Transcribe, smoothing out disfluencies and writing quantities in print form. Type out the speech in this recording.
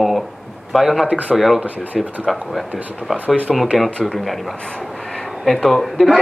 バイオインフォマティクスをやろうとしている生物学をやってる人とか、そういう人向けのツールになります。で、